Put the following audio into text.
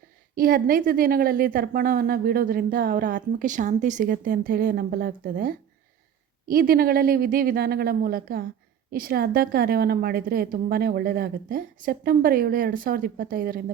ಈ 15 ದಿನಗಳಲ್ಲಿ ತರ್ಪಣವನ್ನು ಬಿಡೋದ್ರಿಂದ ಅವರ ಆತ್ಮಕ್ಕೆ ಶಾಂತಿ ಸಿಗತ್ತೆ ಅಂಥೇಳಿ ನಂಬಲಾಗ್ತದೆ. ಈ ದಿನಗಳಲ್ಲಿ ವಿಧಿವಿಧಾನಗಳ ಮೂಲಕ ಈ ಶ್ರಾದ್ದ ಕಾರ್ಯವನ್ನು ಮಾಡಿದರೆ ತುಂಬಾ ಒಳ್ಳೆಯದಾಗುತ್ತೆ. ಸೆಪ್ಟೆಂಬರ್ 7, 2025ರಿಂದ.